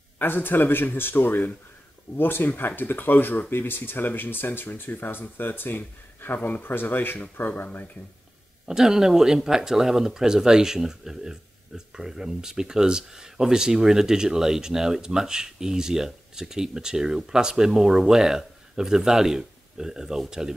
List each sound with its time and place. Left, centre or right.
0.2 s speech: left
8.6 s speech: centre